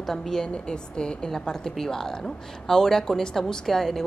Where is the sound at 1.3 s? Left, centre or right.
Centre.